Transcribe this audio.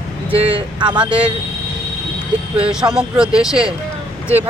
যে আমাদের সমগ্র দেশে যে।